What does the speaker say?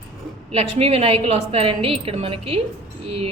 లక్ష్మీ వినాయకులు వస్తారండి ఇక్కడ మనకి. ఈ.